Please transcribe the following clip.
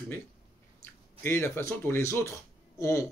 Et la façon dont les autres ont